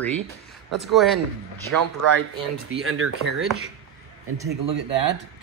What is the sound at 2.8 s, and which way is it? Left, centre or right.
Speech, right.